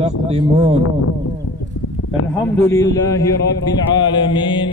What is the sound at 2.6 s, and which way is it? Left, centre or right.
Speech, centre.